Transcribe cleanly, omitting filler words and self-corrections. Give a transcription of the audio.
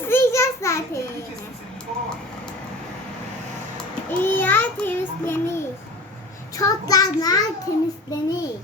Temizleyeceğiz zaten yine. İyi yer temizlenir. Çotlarlar temizlenir.